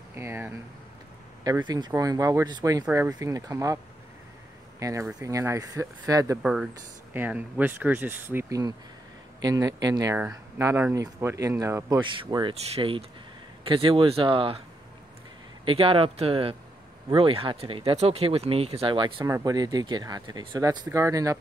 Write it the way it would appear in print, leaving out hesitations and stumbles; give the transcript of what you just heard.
And everything's growing well. We're just waiting for everything to come up and everything. And I fed the birds, and Whiskers is sleeping in there, not underneath, but in the bush where it's shade, because it got up to really hot today. That's okay with me because I like summer, but it did get hot today. So that's the garden.